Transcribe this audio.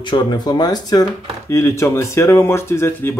Черный фломастер или темно-серый вы можете взять, либо